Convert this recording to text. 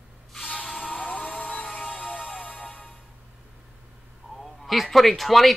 He's putting 20.